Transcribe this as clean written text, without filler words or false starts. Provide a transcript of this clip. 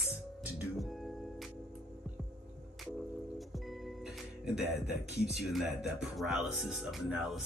To do. And that keeps you in that paralysis of analysis.